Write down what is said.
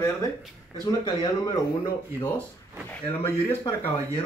Verde es una calidad número 1 y 2. La mayoría es para caballeros.